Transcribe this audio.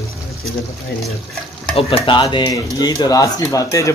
चीज़ें पता ही नहीं जाती। और बता दें, यही तो राज की बात है जो।